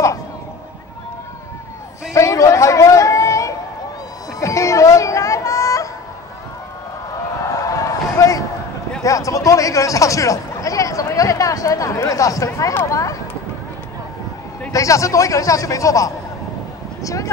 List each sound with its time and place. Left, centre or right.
2.1 s chatter: left
4.4 s music: left
7.4 s a sound: left
12.5 s a man's voice: left
14.7 s a man's voice: left